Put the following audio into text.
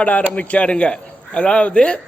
ஆரம்பிச்சாருங்க. அதாவது